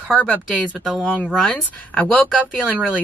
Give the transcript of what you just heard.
Carb up days with the long runs. I woke up feeling really